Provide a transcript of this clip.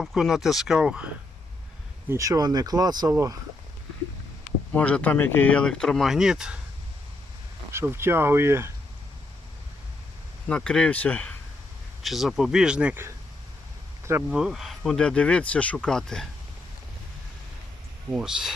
Кнопку натискав, нічого не клацало. Може, там який електромагніт, що втягує, накрився, чи запобіжник. Треба буде дивитися, шукати. Ось.